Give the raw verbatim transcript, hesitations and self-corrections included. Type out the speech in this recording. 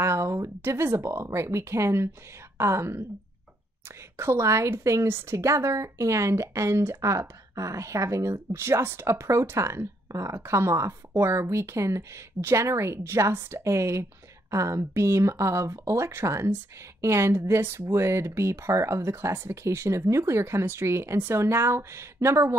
Divisible, right? We can um, collide things together and end up uh, having just a proton uh, come off, or we can generate just a um, beam of electrons. And this would be part of the classification of nuclear chemistry. And so now, number one,